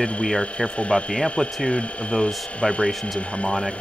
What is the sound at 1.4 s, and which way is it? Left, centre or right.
Speech, left.